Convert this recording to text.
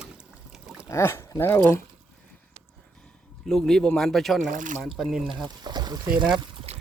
อ่ะนะครับผม ลูกนี้ประมาณปลาช่อนนะครับประมาณปลานิลนะครับ โอเคนะครับ